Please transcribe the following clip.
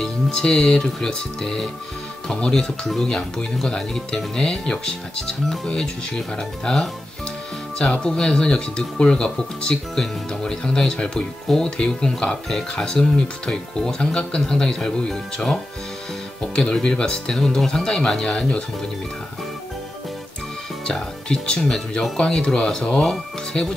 인체를 그렸을 때 덩어리에서 불룩이 안 보이는 건 아니기 때문에 역시 같이 참고해 주시길 바랍니다. 자, 앞부분에서는 역시 늑골과 복직근 덩어리 상당히 잘 보이고, 대요근과 앞에 가슴이 붙어있고 삼각근 상당히 잘 보이고 있죠. 어깨 넓이를 봤을 때는 운동을 상당히 많이 한 여성분입니다. 자, 뒤측면 좀 역광이 들어와서 세부